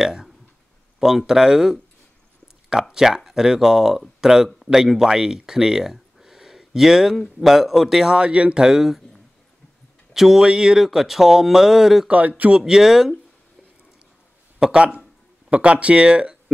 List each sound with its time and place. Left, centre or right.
0.0 s speech: centre
5.5 s a sound: centre
7.4 s speech: centre
8.2 s speech: right
8.6 s speech: centre
10.1 s speech: centre
12.1 s speech: right
12.5 s speech: centre
14.6 s speech: centre